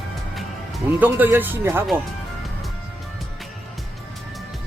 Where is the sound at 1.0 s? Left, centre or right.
Centre.